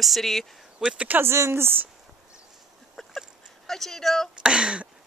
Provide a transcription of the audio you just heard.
City with the cousins. Hi, Tito.